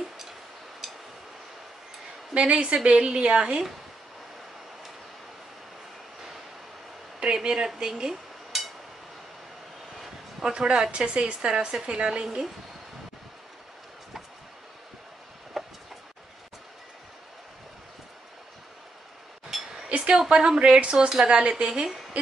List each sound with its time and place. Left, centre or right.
2.3 s a woman's voice: right
7.2 s dishes: centre
10.5 s a woman's voice: centre
15.6 s a sound: centre
19.5 s clink: centre
20.2 s a woman's voice: right